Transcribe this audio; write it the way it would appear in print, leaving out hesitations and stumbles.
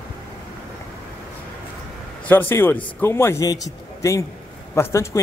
Senhoras e senhores, como a gente tem bastante conhecimento